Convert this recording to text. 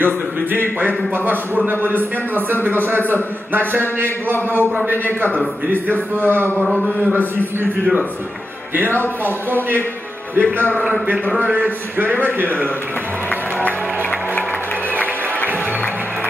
Серьезных людей, поэтому под ваши бурные аплодисменты на сцену приглашается начальник Главного управления кадров Министерства обороны Российской Федерации, генерал-полковник Виктор Петрович Горемыкин.